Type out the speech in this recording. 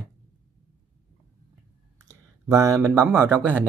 Và mình bấm vào trong cái hình.